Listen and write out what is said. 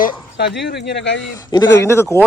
സജീർ ഇങ്ങനെ കൈ ഇതിന്റെ.